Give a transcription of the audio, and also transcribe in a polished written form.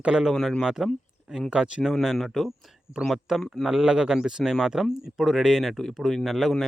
కలర్లో ఉన్నవి మాత్రం ఇంకా చిన్నగా ఉన్నాయి అన్నట్టు. ఇప్పుడు మొత్తం నల్లగా కనిపిస్తున్నాయి మాత్రం ఇప్పుడు రెడీ అయినట్టు. ఇప్పుడు ఈ నల్లగా ఉన్నాయి.